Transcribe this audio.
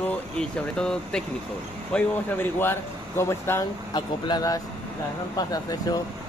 Y sobre todo técnico. Hoy vamos a averiguar cómo están acopladas las rampas de acceso.